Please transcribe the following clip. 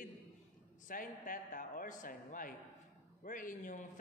Sin theta or sin y. Wherein yung